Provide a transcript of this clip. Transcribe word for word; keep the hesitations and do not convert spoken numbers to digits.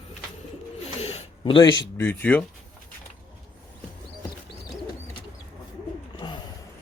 Bu da eşit büyütüyor.